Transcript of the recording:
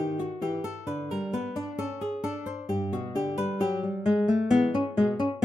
(no speech)